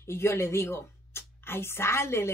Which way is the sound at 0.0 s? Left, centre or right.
Left.